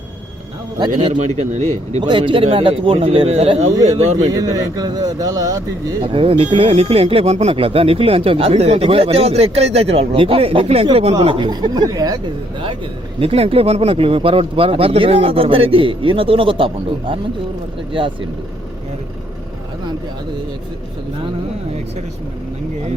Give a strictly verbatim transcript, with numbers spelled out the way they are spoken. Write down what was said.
ಏನಾರು ಮಾಡ್ಕೊಂಡಲ್ಲಿ. ಬೊಕ ಹೆಚ್ಚು ಕಡಿಮೆ ಆಂಡ ತೂವೊಂಡು ಸರ್. Away government. ಅದು ನಿಕ್ಲೆ ನಿಕ್ಲೆ ಎಂಕ್ಲೆ ಪನ್ಪನಕ್ಲತ್ತ ನಿಕ್ಲೆ ಅಂಚ ಡ್ರಿಂಕ್ ಅಂತ ಎಕ್ಕರೆ ಇದ್ದಾಯ್ತು. ನಿಕ್ಲೆ ನಿಕ್ಲೆ ಎಂಕ್ಲೆ ಪನ್ಪನಕ್ಲು ನಿಕ್ಲೆ ಎಂಕ್ಲೆ ಪನ್ಪನಕ್ಲು ಪರ್ವತ ಪರ್ದ ಡ್ರೈವ್ ತೊಂದರೆ ಐತಿ, ಈನ ತೂನ ಗೊತ್ತಾಪುಂಡು ಆನ್ ಚೂರು ಮಾತ್ರ ಜಾಸ್ತಿ ಉಂಟು. ನಾನು ಎಕ್ಸರ್ಸೈಸ್ ನನಗೆ.